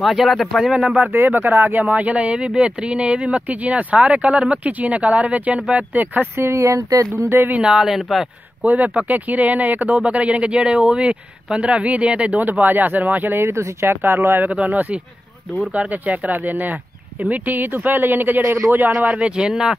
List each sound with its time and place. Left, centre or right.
0.0 s speech: centre
1.1 s speech: right
6.3 s speech: right
7.5 s speech: centre
8.6 s speech: right